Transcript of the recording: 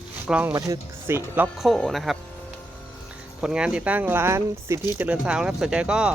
กล้องบันทึก Sirocco นะครับ ผลงานติดตั้งร้านสิทธิเจริญซาวด์นะครับ สนใจก็